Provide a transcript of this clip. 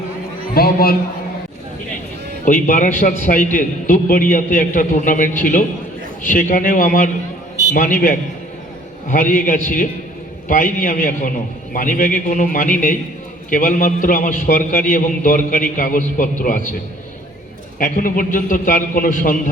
মোহাম্মদ। ওই বারাসাত সাইডে দুববাড়িয়াতে একটা টুর্নামেন্ট ছিল, সেখানেও আমার মানি ব্যাগ হারিয়ে গেছে, পাইনি আমি এখনও। মানি ব্যাগে কোনো মানি নেই, কেবলমাত্র আমার সরকারি এবং দরকারি কাগজপত্র আছে। এখনও পর্যন্ত তার কোনো সন্ধান।